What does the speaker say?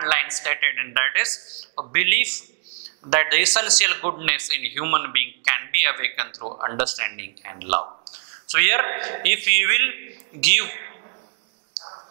Line stated, and that is a belief that the essential goodness in human being can be awakened through understanding and love. So here, if you will give